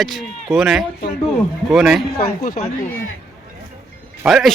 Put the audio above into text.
कोण आहे? कोण आहे? संकू, संकू. अरे.